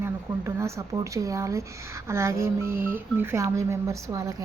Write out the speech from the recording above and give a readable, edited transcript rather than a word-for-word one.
అనుకుంటున్నా. సపోర్ట్ చేయాలి. అలాగే మీ ఫ్యామిలీ మెంబర్స్ వాళ్ళకి.